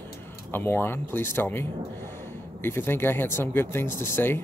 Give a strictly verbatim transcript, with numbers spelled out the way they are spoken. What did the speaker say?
a moron, please tell me. If you think I had some good things to say,